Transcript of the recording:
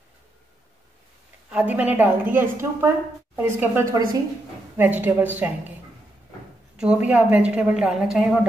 आधी मैंने डाल दिया इसके ऊपर, और इसके ऊपर थोड़ी सी वेजिटेबल्स जाएंगे। जो भी आप वेजिटेबल डालना चाहें वो।